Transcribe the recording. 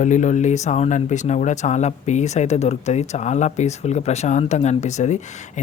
లొల్లి లొల్లి సౌండ్ అనిపించినా కూడా చాలా పీస్ అయితే దొరుకుతుంది. చాలా పీస్ఫుల్గా ప్రశాంతంగా అనిపిస్తుంది.